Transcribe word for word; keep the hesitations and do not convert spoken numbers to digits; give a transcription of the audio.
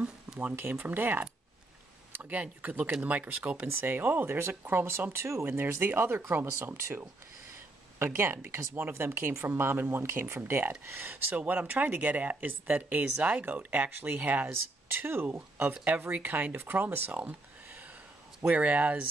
One came from dad. Again, you could look in the microscope and say, oh, there's a chromosome two, and there's the other chromosome two. Again, because one of them came from mom and one came from dad. So what I'm trying to get at is that a zygote actually has two of every kind of chromosome, whereas